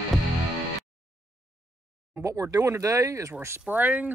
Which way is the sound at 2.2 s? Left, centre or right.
Right.